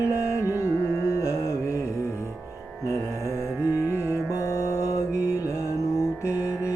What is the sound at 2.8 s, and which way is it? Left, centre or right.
Music, left.